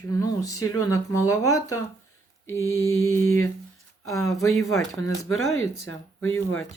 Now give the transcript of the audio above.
Ну, силёнок маловато. А воювати вони збираються? Воювати.